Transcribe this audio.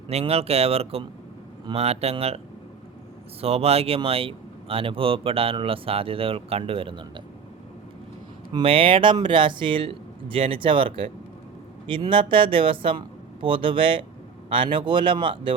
നിങ്ങൾക്കേവർക്കും മാറ്റങ്ങൾ സ്വാഭാവികമായി അനുഭവപ്പെടാനുള്ള സാധ്യതകൾ കണ്ടുവരുന്നുണ്ട്. മേടം രാശിയിൽ ജനിച്ചവർക്ക് ഇന്നത്തെ ദിവസം പൊതുവെ അനുകൂല.